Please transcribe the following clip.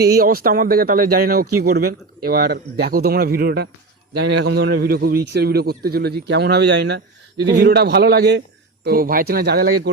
এই অবস্থা আমার দেখে, তাহলে জানি না ও কী করবে। এবার দেখো তোমরা ভিডিওটা, জানি না এরকম ধরনের ভিডিও, খুব রিস্কের ভিডিও করতে চলেছি, কেমন হবে জানি না। যদি ভিডিওটা ভালো লাগে তো ভাই চ্যানেল যা যা লাগে।